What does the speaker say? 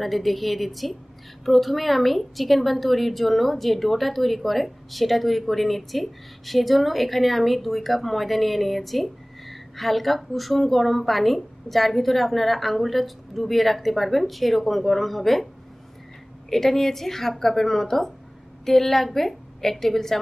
আপনাদের দেখিয়ে দিচ্ছি। প্রথমে আমি চিকেন বান তৈরির জন্য যে ডোটা তৈরি করে সেটা তৈরি করে নিচ্ছি। সেজন্য এখানে আমি 2 কাপ ময়দা নিয়ে নিয়েছি। হালকা কুসুম গরম পানি, যার ভিতরে আপনারা আঙ্গুলটা ডুবিয়ে রাখতে পারবেন সেরকম গরম হবে। এটা নিয়েছি হাফ কাপের মতো। তেল লাগবে 1 টেবিল চামচ।